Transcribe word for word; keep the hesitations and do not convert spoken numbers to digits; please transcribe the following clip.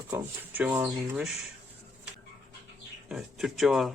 Bakalım Türkçe var mıymış? Evet, Türkçe var.